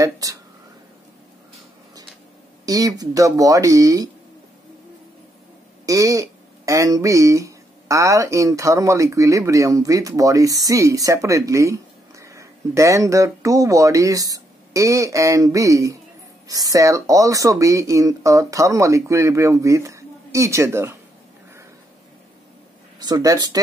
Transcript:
If the body A and B are in thermal equilibrium with body C separately, then the two bodies A and B shall also be in a thermal equilibrium with each other. So that